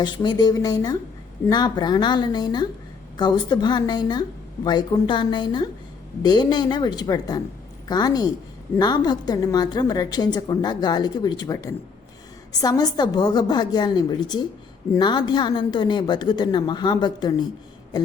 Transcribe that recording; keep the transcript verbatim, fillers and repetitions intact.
లక్ష్మీదేవినైనా, నా ప్రాణాలనైనా, కౌస్తుభాన్నైనా, వైకుంఠాన్నైనా, దేన్నైనా విడిచిపెడతాను. కానీ నా భక్తుణ్ణి మాత్రం రక్షించకుండా గాలికి విడిచిపెట్టను. సమస్త భోగభాగ్యాల్ని విడిచి నా ధ్యానంతోనే బతుకుతున్న మహాభక్తుణ్ణి.